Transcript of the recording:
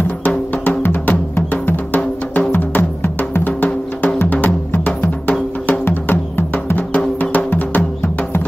(no speech)